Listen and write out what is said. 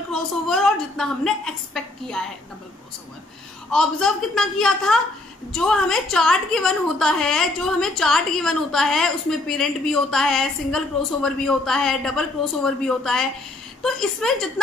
Crossover और जितना हमने एक्सपेक्ट किया है double crossover. Observe कितना किया था, जो हमें चार्ट गिवन होता है, जो हमें चार्ट गिवन होता है उसमें पेरेंट भी होता है, सिंगल क्रॉसओवर भी होता है, डबल क्रॉसओवर भी होता है। तो इसमें जितना